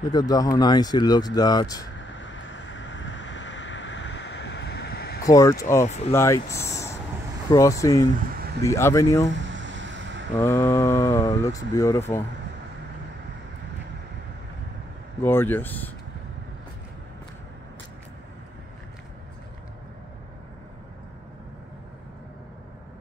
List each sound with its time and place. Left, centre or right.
0.1 s speech: centre
2.0 s a sound: left
5.2 s speech: centre
5.9 s speech: left
6.1 s speech: centre
9.4 s a sound: right
10.3 s speech: centre
15.2 s speech: centre